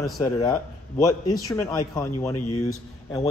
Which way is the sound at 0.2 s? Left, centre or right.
Centre.